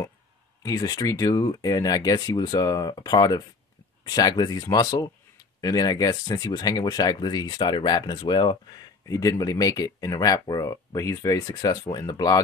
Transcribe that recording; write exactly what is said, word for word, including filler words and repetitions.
He's a street dude, and I guess he was uh, a part of Shy Glizzy's muscle. And then I guess since he was hanging with Shy Glizzy, he started rapping as well. He didn't really make it in the rap world, but he's very successful in the blog.